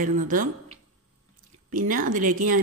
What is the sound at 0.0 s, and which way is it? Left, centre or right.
Speech, right.